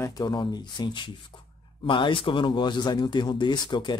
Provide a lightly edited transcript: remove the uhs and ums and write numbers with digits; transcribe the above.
Né, que é o nome científico. Mas, como eu não gosto de usar nenhum termo desse, porque eu quero